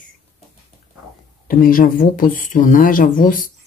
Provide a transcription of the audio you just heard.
Também já vou posicionar, já vou.